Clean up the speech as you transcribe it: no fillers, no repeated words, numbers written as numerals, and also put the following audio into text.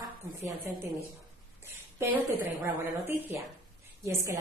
Confianza en ti mismo. Pero te traigo una buena noticia, y es que la